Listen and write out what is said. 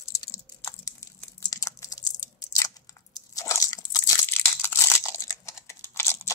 (no speech)